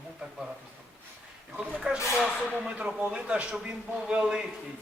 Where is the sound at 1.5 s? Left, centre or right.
Centre.